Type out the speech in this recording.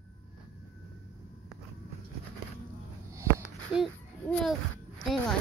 You know, hang on.